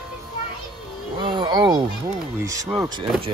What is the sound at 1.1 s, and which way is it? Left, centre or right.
Speech, centre.